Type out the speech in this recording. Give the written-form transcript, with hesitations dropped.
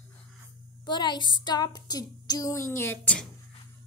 But I stopped doing it.